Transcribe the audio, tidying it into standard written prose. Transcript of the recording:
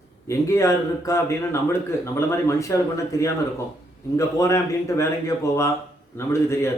எங்கே யார் இருக்கா அப்படின்னா நம்மளுக்கு, நம்மள மாதிரி மனுஷாளுக்கு ஒன்றும் தெரியாமல் இருக்கும். இங்கே போகிறேன் அப்படின்ட்டு வேற எங்கேயோ போவா, நம்மளுக்கு தெரியாது.